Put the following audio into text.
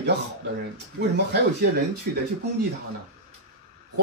比较好的人，为什么还有些人去得去攻击他呢？